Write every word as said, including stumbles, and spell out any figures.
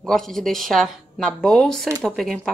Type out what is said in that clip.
Gosto de deixar na bolsa, então eu peguei um